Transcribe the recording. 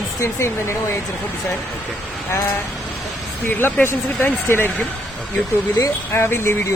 ഇൻസ്റ്റയും same തന്നെയാണ്, Voyager 47. സ്പീഡിൽ updations കിട്ടാൻ ഇൻസ്റ്റയിലായിരിക്കും. യൂട്യൂബിൽ വലിയ വീഡിയോ.